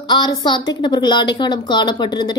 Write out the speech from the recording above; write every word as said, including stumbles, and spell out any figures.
ஆறு சந்தேக நபர்கள் அடையாளம் காணப்பட்டிருந்தனர்.